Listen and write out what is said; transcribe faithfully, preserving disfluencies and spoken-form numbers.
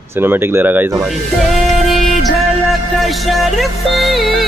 Cinematic ले रहा guys हमारी। तेरी झलक शर्फी।